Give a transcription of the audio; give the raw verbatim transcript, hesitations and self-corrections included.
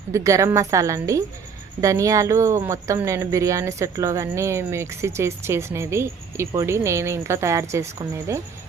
ఇది గరం మసాలా అండి. ధనియాలు మొత్తం నేను బిర్యానీ సెట్లో అవన్నీ మిక్సీ చేసి చేసినది. ఈ పొడి నేను ఇంట్లో తయారు చేసుకునేది.